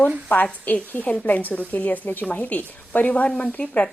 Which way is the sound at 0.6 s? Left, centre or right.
Left.